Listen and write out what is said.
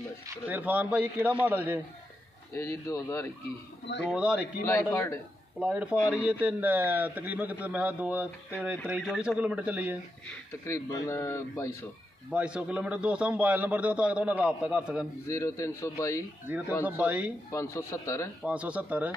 تے عرفان بھائی، کیہڑا ماڈل جے؟ ایہہ جی 2021۔ 2021 model. Applied for ای اے تے تقریباً کتے میں کہیا 2300-2400 کلومیٹر چلی اے۔ تقریباً 2200۔ 2200 کلومیٹر۔ دوستاں، موبائل نمبر دیو تاکہ تہاڈے نال رابطہ کر سکن۔ 0322۔ 0322۔ 570۔ 570۔